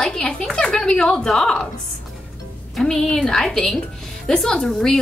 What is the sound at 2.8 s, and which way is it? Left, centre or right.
A woman's voice, centre.